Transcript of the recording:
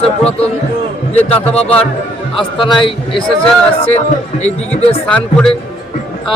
পুরাতন যে দাতা বাবার আস্তানায় এসেছেন, আসছেন এই দিঘিতে স্নান করে।